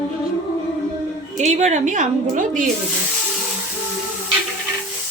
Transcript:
এইবার আমি আমগুলো দিয়ে দেবো।